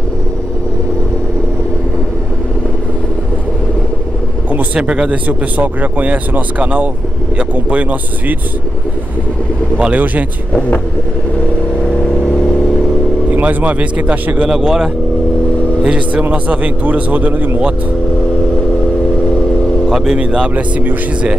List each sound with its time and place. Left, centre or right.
4.7 s speech: centre
9.8 s speech: right
11.8 s vehicle: centre
13.3 s speech: right
14.5 s speech: centre; by 17.5 s right
19.9 s speech: centre
20.2 s speech: centre